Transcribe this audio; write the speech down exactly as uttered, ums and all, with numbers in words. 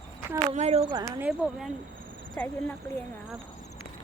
มาผมไม่ดูก่อนตอนนี้ผมยังใส่ชุดนักเรียนอยู่ครับ